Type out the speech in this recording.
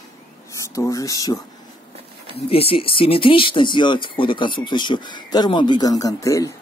Что же еще? Если симметрично сделать какую-то конструкцию еще, даже может быть гантель.